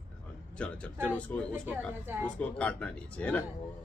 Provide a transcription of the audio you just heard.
चलो चलो चलो, उसको काटना नहीं चाहिए ना।